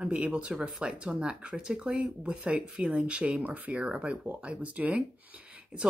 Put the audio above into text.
And be able to reflect on that critically without feeling shame or fear about what I was doing. It's